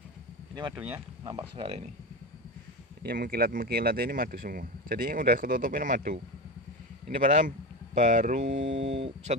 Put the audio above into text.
Ini madunya nampak sekali ini. Ini mengkilat-mengkilat ini madu semua. Jadi ini udah ketutup ini madu. Ini padahal baru satu.